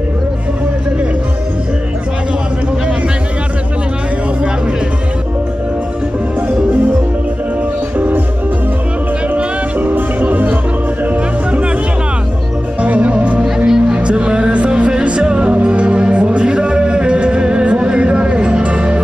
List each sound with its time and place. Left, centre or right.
9.3 s music: right
12.8 s music: right
13.7 s music: centre
13.9 s music: right